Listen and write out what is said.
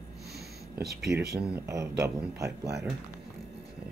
This is Peterson of Dublin pipe ladder.